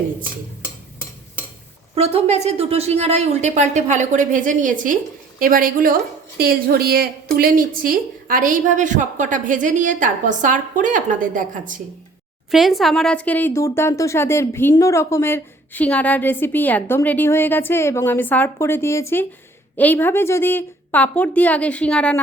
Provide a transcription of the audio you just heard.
নিচ্ছি। প্রথম ব্যাচে দুটো সিঙ্গারাই উল্টে পাল্টে ভালো করে ভেজে নিয়েছি। এবার এগুলো তেল ঝরিয়ে তুলে নিচ্ছি। আর এইভাবে সবকটা ভেজে নিয়ে তারপর সার্ভ করে আপনাদের দেখাচ্ছি। ফ্রেন্ডস, আমার আজকের এই দুর্দান্ত স্বাদের ভিন্ন রকমের সিঙ্গারার রেসিপি একদম রেডি হয়ে গেছে এবং আমি সার্ভ করে দিয়েছি। এইভাবে যদি পাঁপড় দিয়ে আগে সিঙ্গারা না